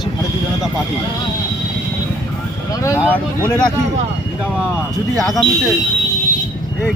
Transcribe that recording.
ভারতীয় জনতা পার্টি। আর বলে রাখি, যদি আগামীতে এই